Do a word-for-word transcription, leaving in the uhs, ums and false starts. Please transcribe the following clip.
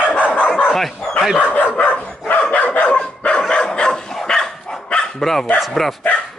Hai, hai! Bravo, bravo!